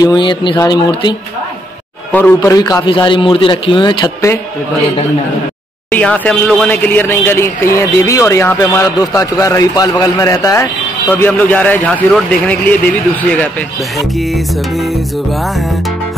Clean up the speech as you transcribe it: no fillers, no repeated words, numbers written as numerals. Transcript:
हुई है इतनी सारी मूर्ति, और ऊपर भी काफी सारी मूर्ति रखी हुई है छत पे। यहाँ से हम लोगों ने क्लियर नहीं करी कही है देवी, और यहाँ पे हमारा दोस्त आ चुका है रविपाल, बगल में रहता है। तो अभी हम लोग जा रहे हैं झांसी रोड देखने के लिए देवी दूसरी जगह पे। बहकी सभी जुबां है।